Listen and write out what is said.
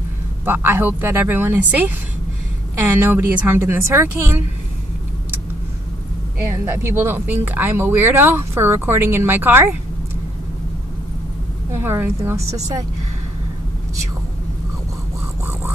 But I hope that everyone is safe and nobody is harmed in this hurricane, and that people don't think I'm a weirdo for recording in my car. I don't have anything else to say.